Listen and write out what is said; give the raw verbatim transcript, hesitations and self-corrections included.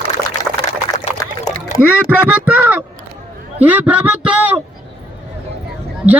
ఈ ప్రభుత్వం ఈ ప్రభుత్వం.